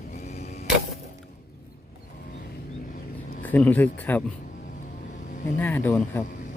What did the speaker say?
ขึ้นลึกครับ ไม่น่าโดนครับ